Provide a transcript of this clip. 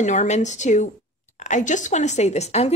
Normans too, I just want to say this. I'm